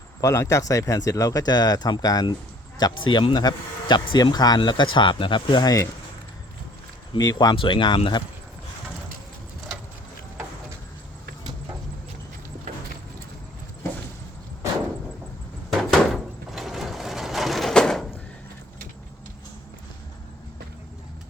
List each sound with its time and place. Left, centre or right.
0.2 s speech: left
2.7 s speech: left
5.6 s speech: left
7.2 s speech: left
7.5 s speech: left
15.8 s a sound: centre